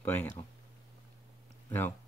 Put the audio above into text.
But anyhow, now.